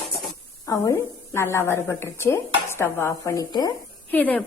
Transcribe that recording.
அவல் நல்லா வறுபட்டுருச்சு. ஸ்டவ் ஆஃப் பண்ணிட்டு இதை.